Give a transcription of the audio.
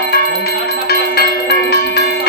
ওম কান্ডা কান্ডা।